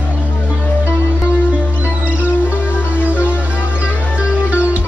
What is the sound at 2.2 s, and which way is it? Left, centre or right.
Music, right.